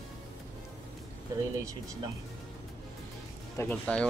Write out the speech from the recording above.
Relay switch lang. Tagal tayo.